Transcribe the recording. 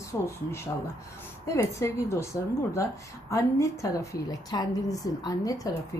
Olsun inşallah. Evet sevgili dostlarım, burada anne tarafıyla, kendinizin anne tarafıyla.